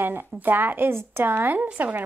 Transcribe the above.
And that is done. So we're going to